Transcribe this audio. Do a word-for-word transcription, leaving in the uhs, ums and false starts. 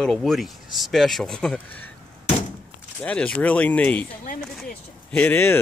Little Woody special. That is really neat. It's a limited edition. It is.